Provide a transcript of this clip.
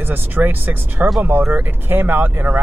Is a straight six turbo motor. It came out in around